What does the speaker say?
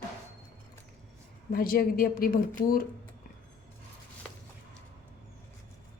भाजी अगदी आपली भरपूर.